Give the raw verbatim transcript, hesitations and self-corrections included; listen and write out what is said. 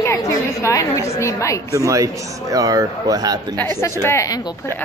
Activity was fine. We just need mics. The mics are what happened. That is such a bad angle. Put it